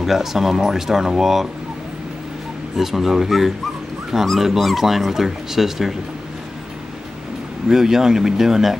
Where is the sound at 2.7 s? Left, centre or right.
Centre.